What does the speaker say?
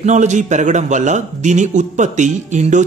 technology పెరగడం వల్ల దీని ఉత్పత్తి ఇండో